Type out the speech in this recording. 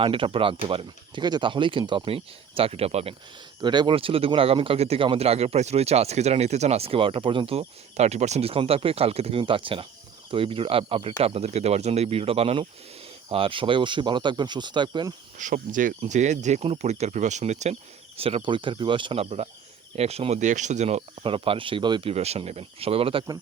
100 আপনারা আনতে পারেন, ঠিক আছে? তাহলেই কিন্তু আপনি চাকরিটা পাবেন। তো এটাই বলার ছিল। দেখুন, আগামীকালকে থেকে আমাদের আগের প্রাইস রয়েছে। আজকে যারা নিতে চান, আজকে 12টা পর্যন্ত 30% ডিসকাউন্ট থাকবে, কালকে থেকে কিন্তু থাকছে না। তো এই ভিডিওর আপডেটটা আপনাদেরকে দেওয়ার জন্য এই ভিডিওটা বানানো। আর সবাই অবশ্যই ভালো থাকবেন, সুস্থ থাকবেন। সব যে যে যে কোনো পরীক্ষার প্রিপারেশন নিচ্ছেন, সেটার পরীক্ষার প্রিপারেশন আপনারা 100-র মধ্যে 100 যেন আপনারা পান, সেইভাবে প্রিপারেশন নেবেন। সবাই ভালো থাকবেন।